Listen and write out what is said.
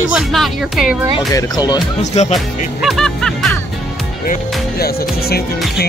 Was not your favorite. Okay, the color was not my favorite. Yeah, so it's the same thing we came.